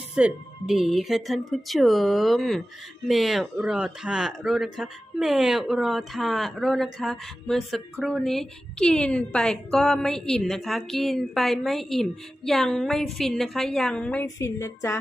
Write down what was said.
สวัสดีค่ะท่านผู้ชม แมวรอทาโร่นะคะ แมวรอทาโร่นะคะ เมื่อสักครู่นี้กินไปก็ไม่อิ่มนะคะ กินไปไม่อิ่ม ยังไม่ฟินนะคะ ยังไม่ฟินนะจ๊ะ